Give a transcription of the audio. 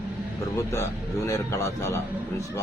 ప్రభుత్వ జూనియర్ కళాశాల ప్రిన్సిపాల్.